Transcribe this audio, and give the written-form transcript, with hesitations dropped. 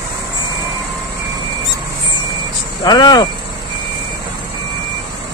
Halo.